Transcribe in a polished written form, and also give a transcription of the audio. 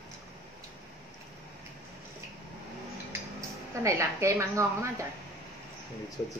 Cái này làm kem ăn ngon lắm á trời. 你车子。